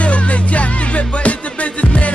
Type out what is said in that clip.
Building. Jack the Ripper is the businessman.